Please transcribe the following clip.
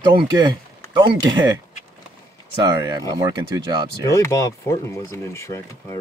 Donkey! Donkey! Sorry, I'm working two jobs here. Billy Bob Thornton wasn't in Shrek, if I